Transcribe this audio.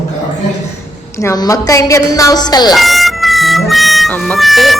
നമ്മക്ക് അതിന്റെ ഒന്നും ആവശ്യമല്ല. നമ്മക്ക്.